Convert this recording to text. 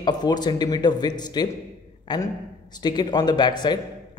A 4 cm width strip and stick it on the back side.